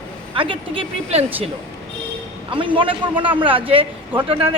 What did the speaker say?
আগের থেকে প্রিপ্ল্যান ছিল। আমি মনে করবো না আমরা যে ঘটনার।